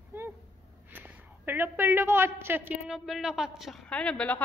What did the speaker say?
Una bella faccia, tiene una bella faccia, hai una bella faccia.